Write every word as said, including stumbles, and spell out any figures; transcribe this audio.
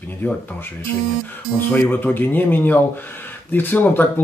Не делать, потому что решение он свои в итоге не менял. И в целом так.